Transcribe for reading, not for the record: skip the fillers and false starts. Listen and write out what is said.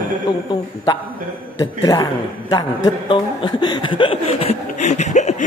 Tung tung tak dedrang dang detung.